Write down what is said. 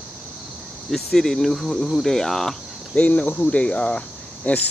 The city knew who they are. They know who they are. And